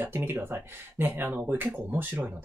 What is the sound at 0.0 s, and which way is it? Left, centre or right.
Speech, right.